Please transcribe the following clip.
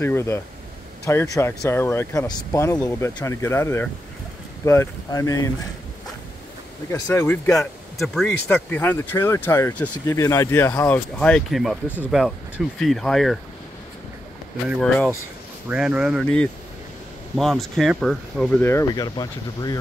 See where the tire tracks are, where I kind of spun a little bit trying to get out of there. But I mean, like I say, we've got debris stuck behind the trailer tires, just to give you an idea how high it came up. This is about 2 feet higher than anywhere else. Ran right underneath Mom's camper over there. We got a bunch of debris.